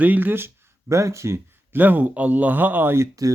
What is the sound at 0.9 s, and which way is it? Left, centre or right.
Speech, right.